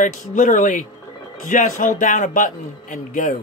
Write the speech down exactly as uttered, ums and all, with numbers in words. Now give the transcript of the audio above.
It's literally just hold down a button and go.